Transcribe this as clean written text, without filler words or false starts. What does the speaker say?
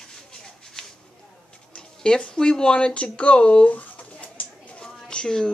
If we wanted to go to